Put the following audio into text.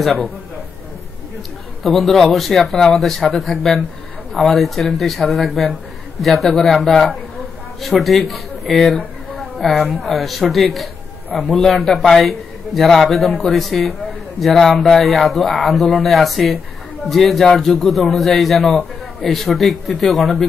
যাব। তো বন্ধুরা, অবশ্যই আপনারা আমাদের সাথে থাকবেন, আমার এই চ্যানেলটির সাথে থাকবেন, যাতে করে আমরা সঠিক মূল্যায়নটা পাই। যারা আবেদন করেছি, যারা আমরা এই আন্দোলনে আছি, যে যার যোগ্যতা অনুযায়ী যেন এই সঠিক তৃতীয় গণবিজ্ঞপ্তি।